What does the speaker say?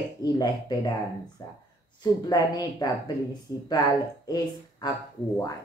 Y la esperanza. Su planeta principal es Acuario.